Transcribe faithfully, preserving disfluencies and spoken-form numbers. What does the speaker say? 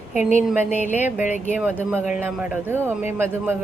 ಹೆಣ್ಣಿನ ಮನೇಲೇ ಬೆಳಗ್ಗೆ ಮದುಮಗಳನ್ನ ಮಾಡೋದು. ಒಮ್ಮೆ ಮದುಮಗಳು.